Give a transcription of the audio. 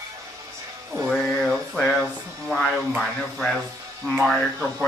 This is my manifest, my.